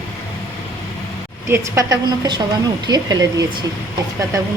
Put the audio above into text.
তেজপাতাগুলোকে সব আমি উঠিয়ে ফেলে দিয়েছি। তেজপাতাগুলো।